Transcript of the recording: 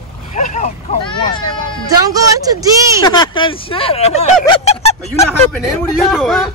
Don't go into deep. Shut up. Are you not hopping in? What are you doing?